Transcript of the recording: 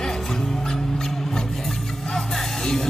Okay.